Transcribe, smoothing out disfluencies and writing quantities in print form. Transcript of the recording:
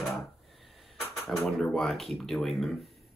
I wonder why I keep doing them.